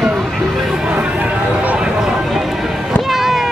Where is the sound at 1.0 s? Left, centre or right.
Right.